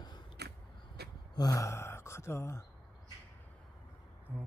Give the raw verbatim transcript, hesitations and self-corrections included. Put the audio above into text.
와, 크다. 어,